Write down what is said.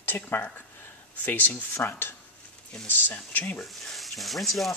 Tick mark facing front in the sample chamber. So I'm going to rinse it off.